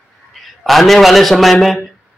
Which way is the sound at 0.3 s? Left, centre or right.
Centre.